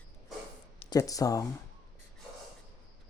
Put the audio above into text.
72